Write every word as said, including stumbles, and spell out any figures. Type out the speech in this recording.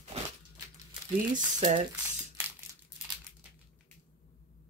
These sets.